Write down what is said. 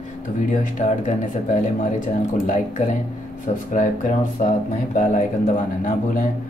तो video start करने से पहले हमारे चैनल को लाइक करें, सब्सक्राइब करें और साथ में ही बेल आइकन दबाना ना भूलें।